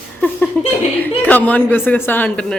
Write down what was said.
కమాన్ గుసగుస అంటున్నాడు.